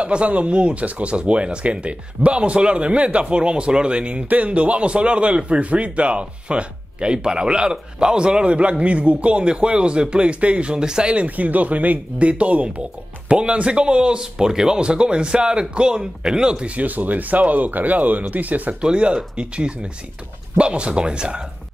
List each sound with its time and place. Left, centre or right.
0.0 s a man's voice: right
11.1 s a man's voice: right
18.8 s a man's voice: right